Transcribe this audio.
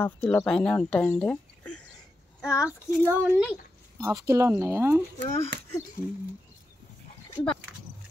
Half kilo పైనే ఉంటాయండి. Half kilo ఉన్నాయి. హాఫ్ కిలో ఉన్నాయా?